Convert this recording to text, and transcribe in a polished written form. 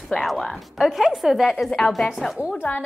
Flour. Okay, so that is our batter all done.